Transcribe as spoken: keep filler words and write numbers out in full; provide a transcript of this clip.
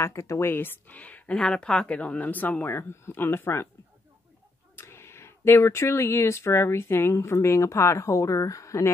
At the waist and had a pocket on them somewhere on the front. They were truly used for everything from being a pot holder, an